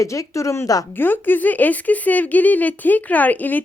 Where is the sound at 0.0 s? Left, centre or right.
Left.